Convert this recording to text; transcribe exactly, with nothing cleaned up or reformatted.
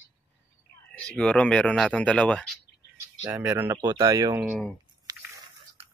Siguro meron na itong dalawa. Dahil meron na po tayong.